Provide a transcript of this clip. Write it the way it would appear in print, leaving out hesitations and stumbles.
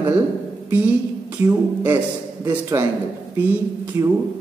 PQS, this triangle PQS.